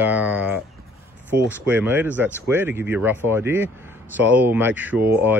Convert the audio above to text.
4 square meters, that square, to give you a rough idea. So I will make sure I